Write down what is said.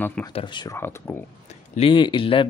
محترف الشروحات برو. ليه اللاب؟